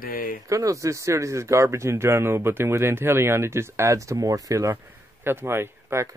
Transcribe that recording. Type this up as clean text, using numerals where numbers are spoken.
Because this series is garbage in general, but then with Inteleon it just adds to more filler. Got my back.